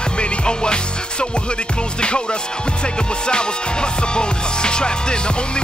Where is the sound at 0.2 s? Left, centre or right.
Left.